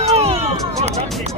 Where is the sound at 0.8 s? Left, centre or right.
Right.